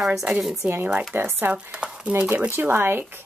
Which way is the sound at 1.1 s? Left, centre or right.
Right.